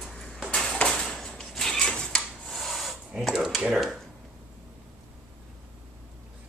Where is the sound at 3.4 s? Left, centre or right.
Centre.